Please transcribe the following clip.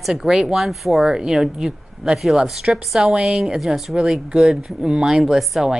It's a great one for, you know, if you love strip sewing, you know, it's really good mindless sewing.